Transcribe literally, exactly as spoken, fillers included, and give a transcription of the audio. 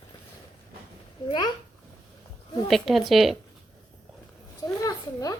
ব্যাগটা হচ্ছে। সুন্দর আছে না?